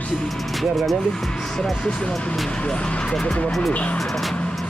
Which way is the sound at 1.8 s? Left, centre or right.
Centre.